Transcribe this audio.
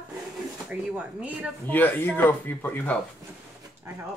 Or you want me to pull stuff? Yeah, you go. You help. I help.